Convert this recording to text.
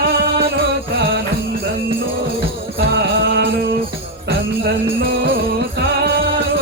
ತಾನೋ ತಾನಂದನ್ನೋ ತಾನು ತಂದನ್ನೋ ತಾನು.